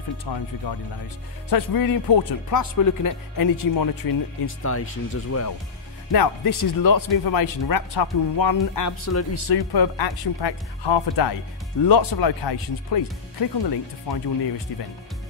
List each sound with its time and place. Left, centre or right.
0.2 s speech: left
4.6 s speech: left
6.1 s speech: left
9.3 s speech: left